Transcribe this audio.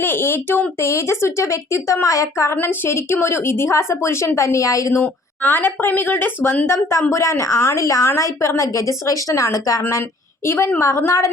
ഏറ്റവും തേജസ്സുറ്റ വ്യക്തിത്വമായ കർണൻ ശരിക്കും ഒരു ഇതിഹാസ പുരുഷൻ തന്നെയായിരുന്നു. ആനപ്രേമികളുടെ സ്വന്തം തമ്പുരാൻ, ആണിൽ ആണായി പിറന്ന ഗജശ്രേഷ്ഠനാണ് കർണൻ. ഇവൻ മറുനാടൻ.